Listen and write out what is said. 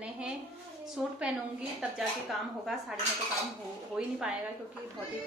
हैं, सूट पहनूंगी तब जाके काम होगा, साड़ी में तो काम हो ही नहीं पाएगा क्योंकि बहुत ही।